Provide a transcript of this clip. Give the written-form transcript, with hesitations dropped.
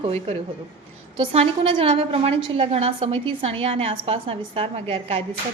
કર્યો હતો. તો સ્થાનિકોના જણાવ્યા પ્રમાણે છેલ્લા ઘણા સમયથી સણિયા અને આસપાસના વિસ્તારમાં ગેરકાયદેસર